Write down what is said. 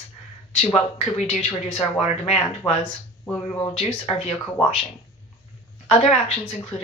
To what could we do to reduce our water demand was, well, we will reduce our vehicle washing. Other actions included